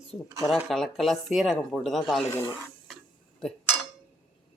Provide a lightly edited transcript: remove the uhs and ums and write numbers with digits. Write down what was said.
சூப்பராக கலக்கலாக சீரகம் போட்டு தான் தாளிக்கணும்.